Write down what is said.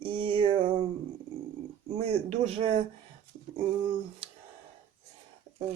І ми дуже.